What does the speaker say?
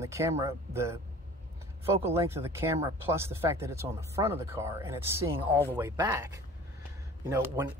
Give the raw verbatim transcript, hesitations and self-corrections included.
The camera, the focal length of the camera plus the fact that it's on the front of the car and it's seeing all the way back, you know, when,